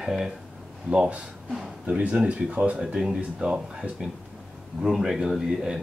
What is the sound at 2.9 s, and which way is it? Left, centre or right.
Speech, centre.